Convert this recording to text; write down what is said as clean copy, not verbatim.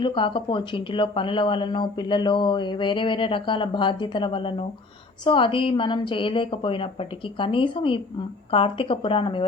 కాకపోవచ్చు, ఇంటిలో పనుల వలనో, పిల్లలు వేరే వేరే రకాల బాధ్యతల వలనో. సో అది మనం చేయలేకపోయినప్పటికీ కనీసం ఈ కార్తీక పురాణం.